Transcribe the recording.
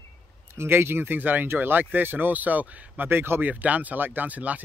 Engaging in things that I enjoy like this, and also my big hobby of dance. I like dancing Latin.